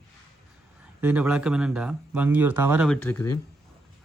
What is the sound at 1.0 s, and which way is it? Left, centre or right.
Speech, centre.